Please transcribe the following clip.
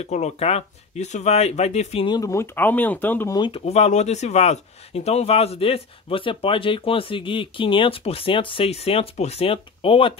Colocar, isso vai definindo muito, aumentando muito o valor desse vaso. Então um vaso desse, você pode aí conseguir 500%, 600% ou até